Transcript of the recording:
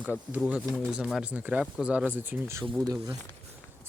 Друга, думаю, замерзне крепко. Зараз за цю ніч, що буде вже.